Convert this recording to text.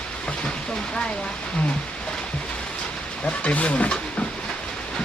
ต้มไก่วะ จัดเต็มเลยมัน